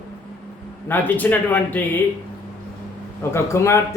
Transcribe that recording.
నాకు ఇచ్చినటువంటి ఒక కుమార్తె.